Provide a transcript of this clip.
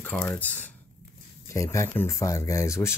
Cards. Okay, pack number 5, guys. Wish